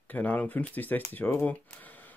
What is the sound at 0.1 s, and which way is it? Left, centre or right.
Speech, left.